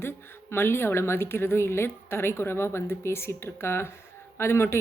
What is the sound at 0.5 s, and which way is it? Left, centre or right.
A woman's voice, left.